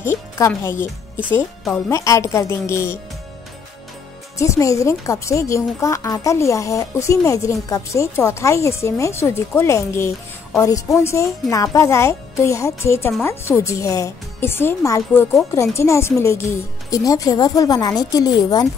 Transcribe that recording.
ही कम है ये। इसे बाउल में ऐड कर देंगे। जिस मेजरिंग कप से गेहूं का आटा लिया है उसी मेजरिंग कप से चौथाई हिस्से में सूजी को लेंगे और स्पून से नापा जाए तो यह 6 चम्मच सूजी है। इससे मालपुए को क्रंचीनेस मिलेगी। इन्हें फ्लेवरफुल बनाने के लिए 1